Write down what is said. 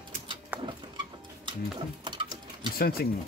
I'm sensing